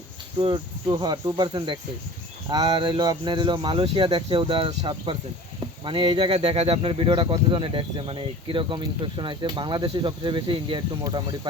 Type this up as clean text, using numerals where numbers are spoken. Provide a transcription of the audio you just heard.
2 2, হ্যাঁ, 2% দেখছে। আর এলো আপনার এলো মালয়েশিয়া দেখছে ওটা 7%। মানে এই জায়গায় দেখা যায় আপনার ভিডিওটা কতজনে দেখছে, মানে কীরকম ইনফেকশন আছে। বাংলাদেশে সবচেয়ে বেশি, ইন্ডিয়া একটু মোটামুটি।